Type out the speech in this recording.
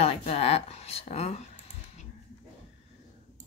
Like that. So.